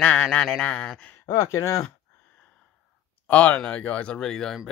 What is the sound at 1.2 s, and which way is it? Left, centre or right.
Speech, left.